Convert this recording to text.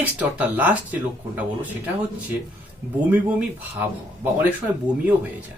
Next অর্থাৎ last যে লক্ষণটা বলবো সেটা হচ্ছে বমি বমি ভাব হওয়া, বা অনেক সময় বমিও হয়ে যায়।